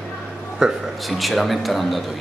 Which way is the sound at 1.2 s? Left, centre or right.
Centre.